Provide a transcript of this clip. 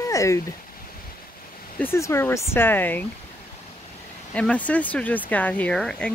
Road. This is where we're staying. And my sister just got here and